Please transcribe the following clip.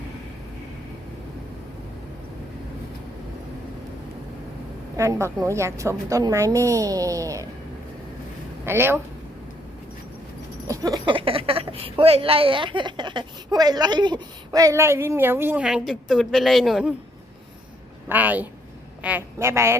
อันบอกหนูอยากชมต้นไม้แม่ มาเร็ว ห้วยไล่อะ ห้วยไล่ห้วยไล่พี่เหมียววิ่งห่างจุกตูดไปเลยหนุน บาย อ่ะแม่บาย.